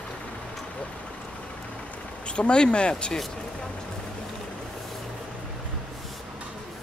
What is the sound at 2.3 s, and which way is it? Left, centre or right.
Speech, left.